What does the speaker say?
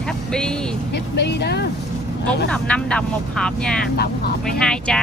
Happy. Happy đó. 4 đồng 5 đồng một hộp nha. 5 đồng hộp. 12 trái.